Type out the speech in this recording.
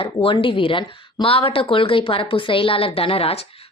ஒண்டி வீரன், மாவட்ட கொள்கை பரப்பு செயலாளர் தனராஜ்,